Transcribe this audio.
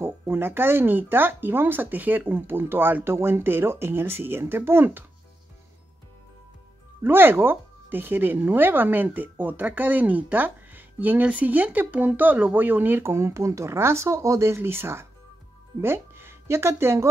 Una cadenita y vamos a tejer un punto alto o entero en el siguiente punto. Luego tejeré nuevamente otra cadenita y en el siguiente punto lo voy a unir con un punto raso o deslizado. ¿Ven? Y acá tengo